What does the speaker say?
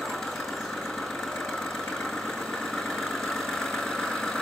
(no speech)